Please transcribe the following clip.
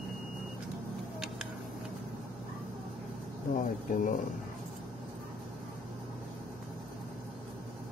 Bakit gano'n?